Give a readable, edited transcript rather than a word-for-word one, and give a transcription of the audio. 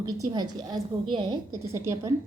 भोगीची भाजी. आज भोगी आहे, त्याच्यासाठी आपण.